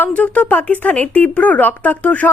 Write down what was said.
সংযুক্ত পাকিস্তানে তীব্র রক্তাক্ত।